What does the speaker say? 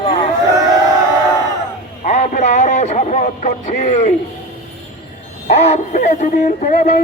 আমরা আরো শপথ করছি, আপনি যেদিন।